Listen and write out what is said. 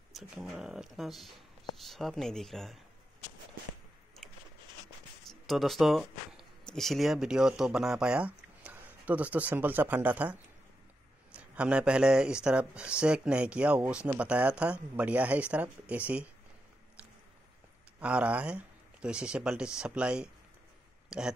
तो कैमरा इतना साफ नहीं दिख रहा है। तो दोस्तों इसीलिए वीडियो तो बना पाया। तो दोस्तों सिंपल सा फंडा था, हमने पहले इस तरफ चेक नहीं किया, वो उसने बताया था बढ़िया है, इस तरफ एसी आ रहा है, तो इसी से वोल्टेज सप्लाई है।